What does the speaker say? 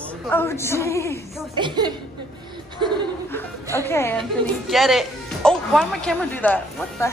Oh, jeez. Okay, Anthony, get it. Oh, why did my camera do that? What the